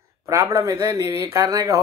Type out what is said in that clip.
Problem ಇದೆ, ನೀವು ಈ ಕಾರಣಕ್ಕೆ.